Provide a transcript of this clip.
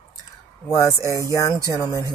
was a young gentleman who